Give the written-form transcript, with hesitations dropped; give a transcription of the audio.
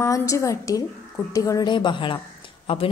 മാഞ്ചുവട്ടിൽ കുട്ടികളുടെ ബഹളം.